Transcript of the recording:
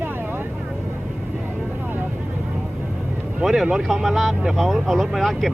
โอ้เดี๋ยวรถเขามาลาก เดี๋ยวเขาเอารถมาลากเก็บ